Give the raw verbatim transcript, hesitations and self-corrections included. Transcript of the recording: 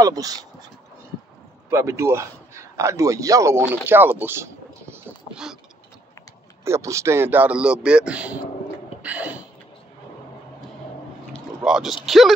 Calibers. Probably do a, I do a yellow on the calibers. Help them stand out a little bit. Rogers killing.